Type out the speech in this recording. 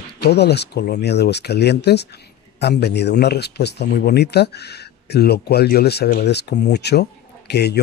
Todas las colonias de Aguascalientes han venido. Una respuesta muy bonita, lo cual yo les agradezco mucho que yo.